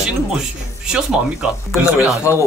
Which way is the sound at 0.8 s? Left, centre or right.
Centre.